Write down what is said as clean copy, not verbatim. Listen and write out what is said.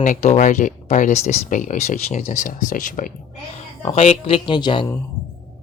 Connect to wireless display or search nyo dyan sa search bar nyo. Okay, click nyo dyan.